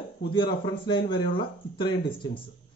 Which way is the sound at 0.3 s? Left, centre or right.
Centre.